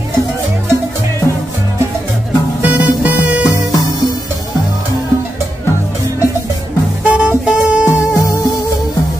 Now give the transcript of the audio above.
(no speech)